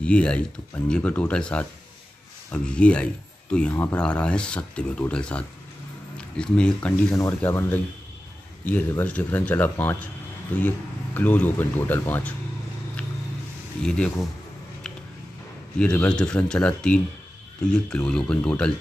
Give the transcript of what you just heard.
ये आई तो पंजे पे टोटल 7। अब ये आई तो यहाँ पर आ रहा है सत्ते पे टोटल 7। इसमें एक कंडीशन और क्या बन रही, ये रिवर्स डिफरेंस चला 5 तो ये close open total 5। ये देखो ये रिवर्स डिफरेंस चला 3 तो ये close open total.